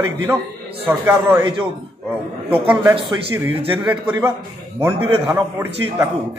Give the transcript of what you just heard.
ତାରିଖ ଦିନ ସରକାରର ଏଇ ଯେଉଁ ଟୋକନ ଲ୍ୟାପ୍ସ ହୋଇଛି ରିଜେନେରେଟ୍ କରିବା, ମଣ୍ଡିରେ ଧାନ ପଡ଼ିଛି ତାକୁ।